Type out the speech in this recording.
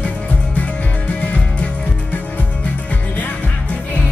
And I can